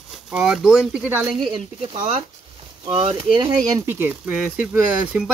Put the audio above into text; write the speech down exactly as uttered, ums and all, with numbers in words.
और दो एनपीके डालेंगे, एनपीके पावर, और ये है एनपीके सिर्फ सिंपल।